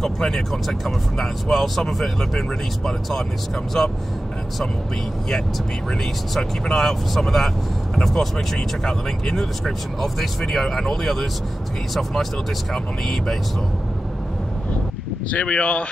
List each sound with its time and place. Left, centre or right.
0.0 s speech: centre
6.3 s speech: centre
15.4 s speech: left